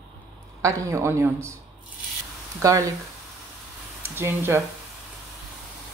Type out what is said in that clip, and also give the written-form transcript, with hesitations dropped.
Add in your onions, garlic, ginger.